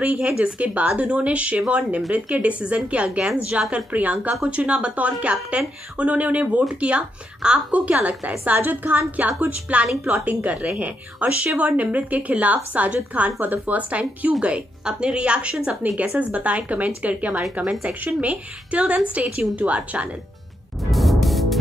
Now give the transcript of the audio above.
रही है, जिसके बाद उन्होंने शिव और निमृत के डिसीजन के अगेंस्ट जाकर प्रियंका को चुना बतौर कैप्टन, उन्होंने उन्हें वोट किया। आपको क्या लगता है साजिद खान क्या कुछ प्लानिंग प्लॉटिंग कर रहे हैं और शिव और निमृत के खिलाफ Sajid Khan for the first time क्यों गए? अपने रिएक्शंस, अपने गेसेस बताएं कमेंट करके हमारे कमेंट सेक्शन में। Till then stay tuned to our channel.